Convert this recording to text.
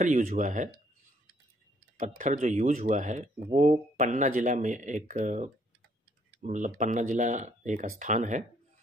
Use हुआ है, पत्थर जो यूज हुआ है वो पन्ना जिला में एक, मतलब पन्ना जिला एक स्थान है।